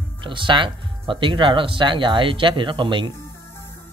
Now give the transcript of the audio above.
Rất là sáng và tiếng ra rất là sáng, giải chép thì rất là mịn.